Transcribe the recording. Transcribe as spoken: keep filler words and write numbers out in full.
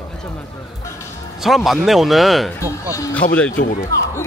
맞아 맞아. 사람 많네 오늘. 가보자 이쪽으로.